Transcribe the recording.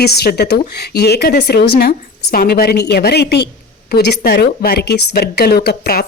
శ్రద్ధతో ఏకాదశి రోజున స్వామివారిని ఎవరైతే పూజిస్తారో వారికి స్వర్గలోక ప్రాప్తి.